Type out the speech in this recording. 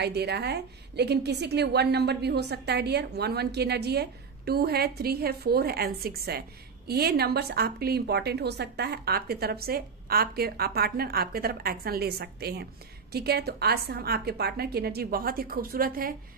दे रहा है, लेकिन किसी के लिए 1 नंबर भी हो सकता है डियर। 1 1 की एनर्जी है, 2 है, 3 है, 4 है एंड 6 है। ये नंबर्स आपके लिए इंपॉर्टेंट हो सकता है, आपके तरफ से आपके पार्टनर आपके तरफ एक्शन ले सकते हैं, ठीक है। तो आज हम आपके पार्टनर की एनर्जी बहुत ही खूबसूरत है।